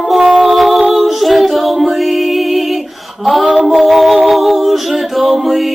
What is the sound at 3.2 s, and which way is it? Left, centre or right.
Female singing, centre.